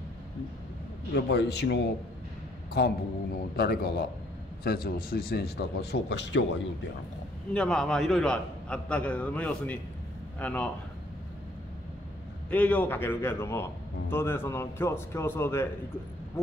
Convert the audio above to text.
やっぱり市の幹部の誰かが先生を推薦したか、そうか市長が言うてやんか。いや、まあまあいろいろあったけれども、要するに営業をかけるけれども、当然その競争で行く。